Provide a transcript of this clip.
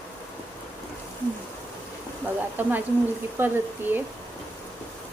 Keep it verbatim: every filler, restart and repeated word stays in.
बघा, आता माझी मुलगी परततीये.